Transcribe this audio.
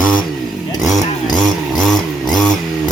เดี๋ยวติดตั้ง